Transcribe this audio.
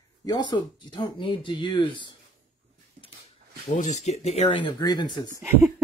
You don't need to use, we'll just get the airing of grievances.